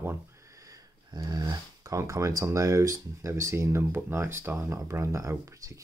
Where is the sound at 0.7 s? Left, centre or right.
Right.